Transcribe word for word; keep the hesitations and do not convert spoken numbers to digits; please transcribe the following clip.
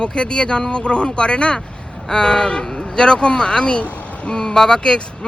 মুখে দিয়ে জন্মগ্রহণ করে না। যেরকম আমি বাবাকে।